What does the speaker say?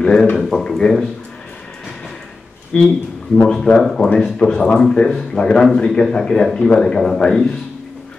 Inglés, del portugués, y mostrar con estos avances la gran riqueza creativa de cada país.